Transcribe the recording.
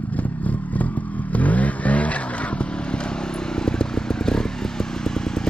(no speech)